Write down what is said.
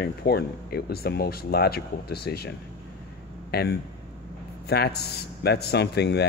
Important. It was the most logical decision. And that's something that